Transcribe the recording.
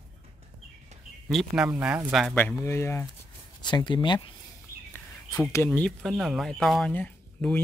Nhíp 5 lá dài 70 cm. Phụ kiện nhíp vẫn là loại to nhé. Đuôi.